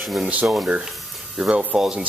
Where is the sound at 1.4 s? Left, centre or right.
Right.